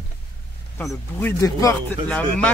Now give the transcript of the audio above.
Putain, le bruit des portes, la.